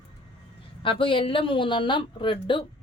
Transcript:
അപ്പോൾ യെല്ലോ മൂന്നെണ്ണം, റെഡും.